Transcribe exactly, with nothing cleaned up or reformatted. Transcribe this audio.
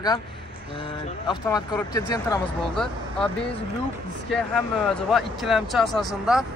Avtomat korobka Gentramiz bo'ldi. A B S, lyuk, diska hamma joyi bor. Ikkilamchi asosida.